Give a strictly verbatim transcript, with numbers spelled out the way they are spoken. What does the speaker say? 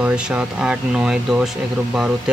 ছয় সাত আট নয় দশ এগারো বারো।